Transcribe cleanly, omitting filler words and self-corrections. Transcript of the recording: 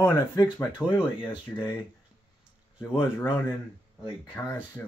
Oh, and I fixed my toilet yesterday. It was running like constantly.